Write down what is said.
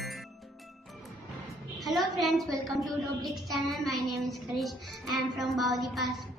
Hello friends, welcome to Robotics channel. My name is Karish. I am from Baudi.